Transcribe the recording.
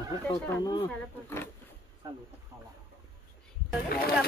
Tao nó.